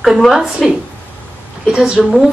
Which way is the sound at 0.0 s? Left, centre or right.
Centre.